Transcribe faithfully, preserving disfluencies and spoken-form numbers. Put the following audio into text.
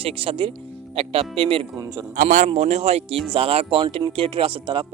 শেখ সাদির একটা প্রেমের গুঞ্জন। আমার মনে হয় কি, যারা কন্টেন্ট ক্রিয়েটর আছে তারা।